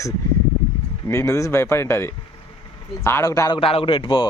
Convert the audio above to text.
నిన్ను చూసి భయపడి ఉంటుంది. ఆడొకటి ఆడొకటి ఆడొకటి పెట్టుకో.